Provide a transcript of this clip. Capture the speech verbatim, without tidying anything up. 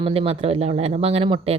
ചമ്മന്തി മാത്രമല്ല ഉള്ളായിരുന്നു. അപ്പോൾ അങ്ങനെ മുട്ടയൊക്കെ.